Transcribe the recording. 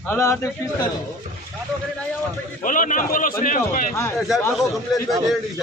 હાલો, 8 45. બોલો, નામ બોલો શ્રેયસભાઈ. સાહેબ, લખો કમલેશભાઈ દેરડી.